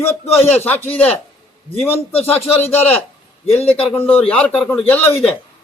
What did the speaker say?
ಇವತ್ತು ಇದೆ, ಸಾಕ್ಷಿ ಇದೆ, ಜೀವಂತ ಸಾಕ್ಷಿಯರಿದ್ದಾರೆ. ಎಲ್ಲಿ ಕರ್ಕೊಂಡು, ಯಾರು ಕರ್ಕೊಂಡು ಎಲ್ಲವೂ ಇದೆ.